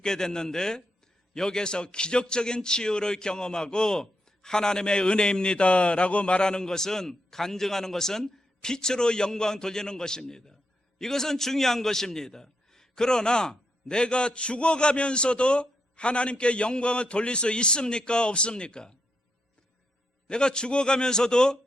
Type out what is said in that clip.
됐는데 여기에서 기적적인 치유를 경험하고 하나님의 은혜입니다라고 말하는 것은, 간증하는 것은 빛으로 영광 돌리는 것입니다. 이것은 중요한 것입니다. 그러나 내가 죽어가면서도 하나님께 영광을 돌릴 수 있습니까? 없습니까? 내가 죽어가면서도.